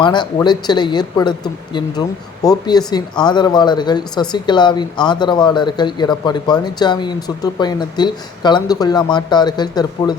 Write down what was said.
மன உளைச்சலை ஏற்படுத்தும் என்றும் ஓபிஎஸ்ஸின் ஆதரவாளர்கள், சசிகலாவின் ஆதரவாளர்கள் எடப்பாடி பழனிசாமியின் சுற்றுப்பயணத்தில் கலந்து கொள்ள மாட்டார்கள். தற்பொழுது.